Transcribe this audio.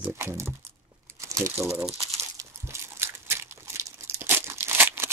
It can take a little.